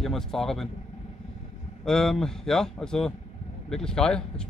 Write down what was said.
Jemals gefahren bin. Ja, also wirklich geil. Jetzt